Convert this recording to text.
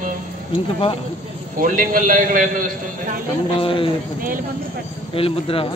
ఇంకా ఫోల్డింగ్ వల్ల ఇక్కడ ఏదో వస్తుంది. వేలిముద్ర.